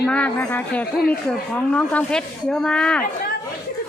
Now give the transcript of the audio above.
มากนะคะ แขกผู้มีเกียรติของน้องทองเพชรเยอะมาก